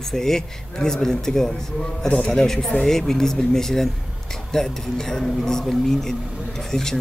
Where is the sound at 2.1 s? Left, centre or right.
Left.